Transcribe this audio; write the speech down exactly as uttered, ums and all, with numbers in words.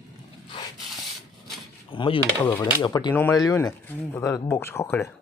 મજૂરને ખબર પડે, પટ્ટી ન મળેલી હોય ને તો તરત બોક્સ ખખડે.